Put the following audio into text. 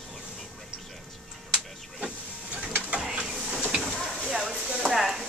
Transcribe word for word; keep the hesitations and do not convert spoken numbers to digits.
Yeah, let's go to bed.